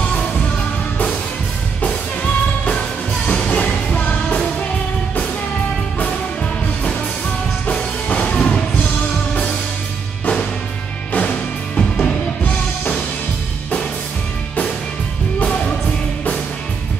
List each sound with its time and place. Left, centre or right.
0.0 s music: left
3.3 s music: left
8.1 s music: left
11.1 s music: left
15.4 s music: left